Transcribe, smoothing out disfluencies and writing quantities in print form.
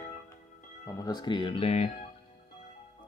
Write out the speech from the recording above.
Vamos a escribirle.